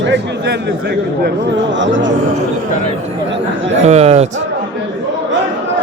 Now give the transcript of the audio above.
850 850. Evet.